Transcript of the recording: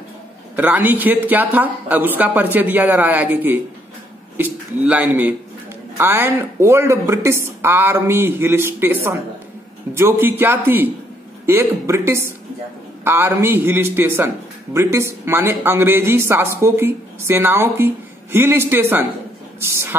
रानीखेत क्या था, अब उसका परिचय दिया जा रहा है आगे के इस लाइन में। An old British army hill station, जो कि क्या थी, एक British army hill station, British माने अंग्रेजी शासकों की सेनाओं की हिल स्टेशन।